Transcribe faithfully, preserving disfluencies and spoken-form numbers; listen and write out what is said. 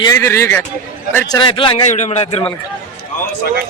ಹೇಳಿದ್ರಿ ಈಗ ಬರೀ ಚೆನ್ನಾಗಿತ್ತಲ್ಲ, ಹಂಗಾಗಿ ವಿಡಿಯೋ ಮಾಡತ್ತೀರಿ ಮಲಕ.